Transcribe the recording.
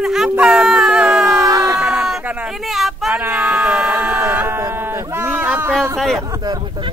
Muter, muter. Ke kanan, ke kanan. Ini apelnya. Muter, muter, muter, muter. Ini apel saya. Muter, muter.